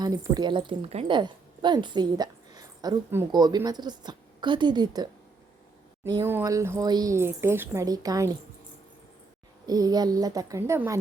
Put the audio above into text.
ಪಾನಿಪುರಿ ಎಲ್ಲ ತಿನ್ಕೊಂಡು ಬಂದು ಸೀದಾ. ಅವರು ಗೋಬಿ ಮಾತ್ರ ಸಖತ್ತಿದ್ದಿತ್ತು. ನೀವು ಅಲ್ಲಿ ಹೋಗಿ ಟೇಸ್ಟ್ ಮಾಡಿ ಕಾಣಿ. ಈಗೆಲ್ಲ ತಕೊಂಡು.